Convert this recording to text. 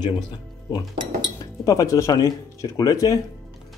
Gemul ăsta. Bun. După faceți așa în circulețe.